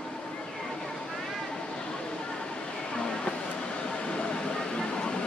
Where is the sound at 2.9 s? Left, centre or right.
Centre.